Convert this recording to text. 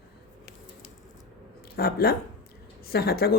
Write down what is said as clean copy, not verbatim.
हा आपला 6चा.